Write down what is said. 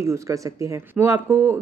Use कर सकते हैं। वो आपको